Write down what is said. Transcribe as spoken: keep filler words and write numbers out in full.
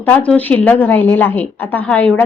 जो शिल्लक राहिलेला आहे, आता हा एवढा.